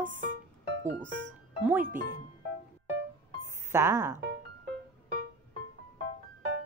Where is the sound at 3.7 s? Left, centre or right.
Centre.